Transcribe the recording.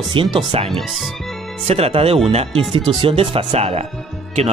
200 años. Se trata de una institución desfasada, que no